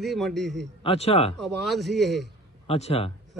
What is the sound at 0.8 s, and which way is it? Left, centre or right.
Speech, centre.